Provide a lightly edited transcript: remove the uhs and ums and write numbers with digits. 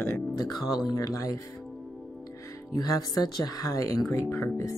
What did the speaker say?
The call on your life. You have such a high and great purpose.